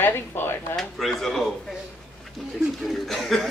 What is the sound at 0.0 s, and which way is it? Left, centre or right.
Speech, left.